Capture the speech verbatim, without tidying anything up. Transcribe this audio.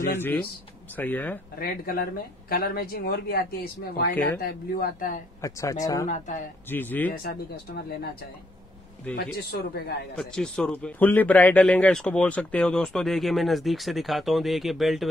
जी जी सही है। Red colour में कलर मैचिंग और भी आती है इसमें, व्हाइट आता है, ब्लू आता है, अच्छा अच्छा, मैरून आता है। जी जी, जैसा भी कस्टमर लेना चाहे। पच्चीस सौ रुपए का आएगा, पच्चीस सौ रुपए। फुल्ली ब्राइडल लहंगा इसको बोल सकते हो दोस्तों। देखिए मैं नजदीक से दिखाता हूँ, देखिए बेल्ट।